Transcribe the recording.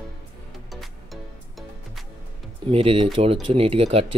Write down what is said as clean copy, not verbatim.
మీరు ఇది చూడొచ్చు, నీట్గా కట్.